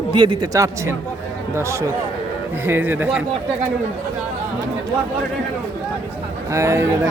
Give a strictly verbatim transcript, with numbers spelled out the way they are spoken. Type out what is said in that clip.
দিয়ে দিতে চাচ্ছেন। দর্শক, এই যে দেখেন, এই যে।